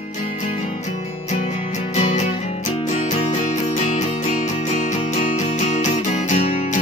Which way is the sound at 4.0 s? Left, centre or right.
Left.